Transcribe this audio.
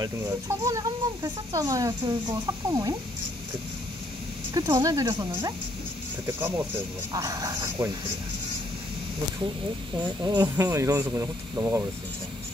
말든가 하지. 저번에 한 번 뵀었잖아요. 그거 사포 모임? 그 전에 드렸었는데? 그때 까먹었어요, 그거. 아. 갖고 있는 소리야. 이거 이러면서 그냥 훌쩍 넘어가 버렸으니까.